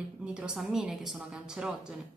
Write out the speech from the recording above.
nitrosammine che sono cancerogene.